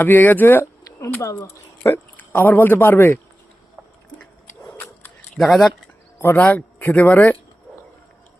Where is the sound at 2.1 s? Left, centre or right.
Left.